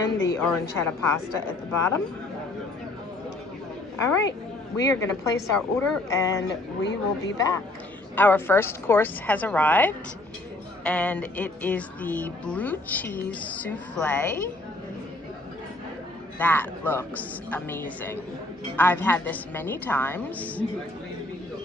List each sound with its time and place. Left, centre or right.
0.0 s speech: centre
4.7 s speech: centre
6.8 s speech: left
7.3 s speech: centre
16.3 s speech: centre